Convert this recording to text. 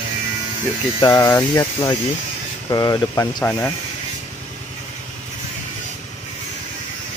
Yuk kita lihat lagi ke depan sana.